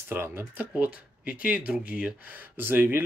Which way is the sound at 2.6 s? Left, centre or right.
Right.